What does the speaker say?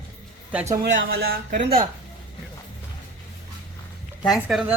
त्याच्यामुळे आम्हाला करंदा thanks करंदा.